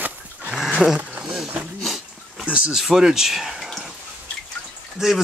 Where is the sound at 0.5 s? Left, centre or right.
Centre.